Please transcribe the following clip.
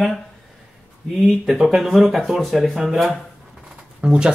Y te toca el número 14, Alejandra. Mucha